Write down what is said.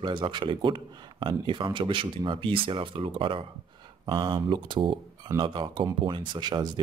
Is actually good. And if I'm troubleshooting my PC, I'll have to look to another component such as the